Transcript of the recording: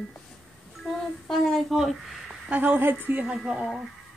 I whole head to you, I.